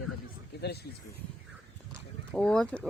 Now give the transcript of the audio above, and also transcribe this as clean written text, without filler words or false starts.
О,